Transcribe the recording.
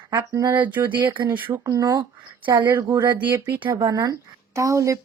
আপনারা যদি এখানে শুকনো চালের গুঁড়া দিয়ে পিঠা বানান, তাহলে